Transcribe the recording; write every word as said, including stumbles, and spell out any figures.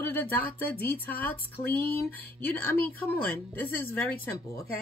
To the doctor, detox, clean. You know, I mean, come on. This is very simple, okay?